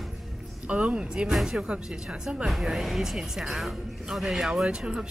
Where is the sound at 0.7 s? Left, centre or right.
Centre.